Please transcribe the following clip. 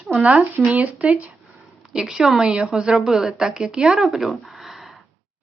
У нас містить, якщо ми його зробили так, як я роблю,